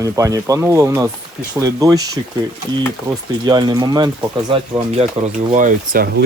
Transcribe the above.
Пані і панове, у нас пішли дощики, і просто ідеальний момент показати вам, як розвиваються.